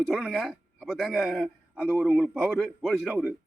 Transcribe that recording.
சொல்லணுங்க. அப்போ தாங்க அந்த ஒரு உங்களுக்கு பவர். போலீஸ்னால் ஒரு.